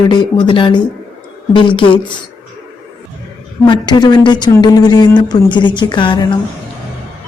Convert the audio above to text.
മുതലാളി bill Gates. മറ്റൊരുവന്റെ ചുണ്ടിൽ വിരിയുന്ന പുഞ്ചിരിക്ക് കാരണം.